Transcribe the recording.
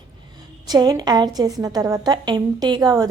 Chain add చేసిన తర్వాత ఎంటీగా.